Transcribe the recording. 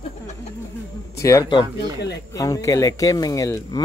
Cierto. Aunque le quemen el...